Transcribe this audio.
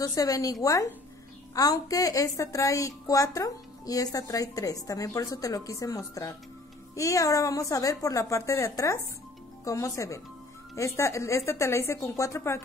Dos se ven igual, aunque esta trae 4 y esta trae 3. También por eso te lo quise mostrar. Y ahora vamos a ver por la parte de atrás cómo se ven. Esta te la hice con 4 para que